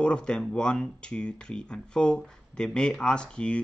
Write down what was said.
Four of them, 1, 2, 3, and 4. They may ask you